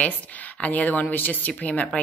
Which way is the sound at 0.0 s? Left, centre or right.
Left.